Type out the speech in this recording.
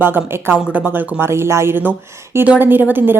Account ഉടമകൾക്കും അറിയില്ലായിരുന്നു. ഇതോടെ നിരവധി.